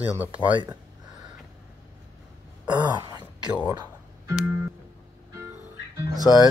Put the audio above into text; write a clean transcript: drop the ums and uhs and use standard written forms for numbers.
On the plate. Oh my god. So